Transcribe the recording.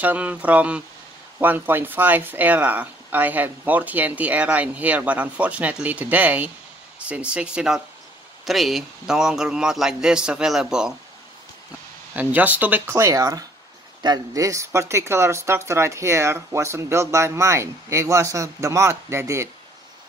From 1.5 era. I have more TNT era in here, but unfortunately today, since 16.3, no longer mod like this available. And just to be clear, that this particular structure right here wasn't built by mine. It was the mod that did.